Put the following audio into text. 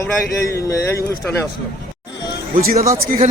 আমরা এই অনুষ্ঠানে আসলাম। বলছি দাদা, আজকে এখানে